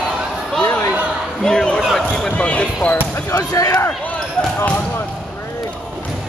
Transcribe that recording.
Nearly. Nearly. My team went about this far. Let's go, Shader! Oh, come on.